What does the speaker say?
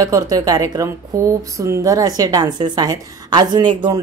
करतोय कार्यक्रम. खूप सुंदर असे डान्सेस आहेत. अजून एक दोन.